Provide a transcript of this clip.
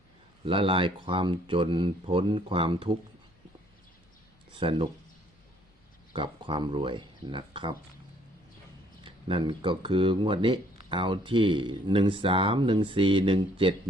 ละลายความจนพ้นความทุกข์ สนุกกับความรวยนะครับ นั่นก็คืองวดนี้เอาที่ 13 14 17